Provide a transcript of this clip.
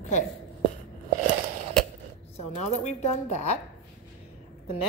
Okay, so now that we've done that, the next